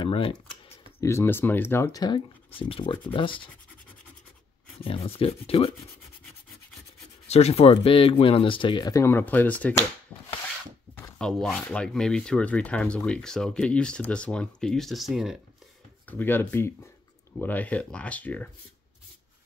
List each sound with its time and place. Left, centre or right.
0.0 s speech: left
4.7 s speech: left
7.2 s speech: left; by 9.8 s centre
11.0 s speech: centre